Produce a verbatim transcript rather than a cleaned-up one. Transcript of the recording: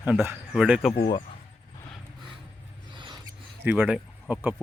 കണ്ട, ഇവിടെയൊക്കെ പോവാ, ഇവിടെ ഒക്കെ.